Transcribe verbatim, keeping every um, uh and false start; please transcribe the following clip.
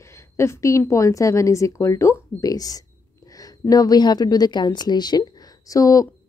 fifteen point seven is equal to base. Now we have to do the cancellation. So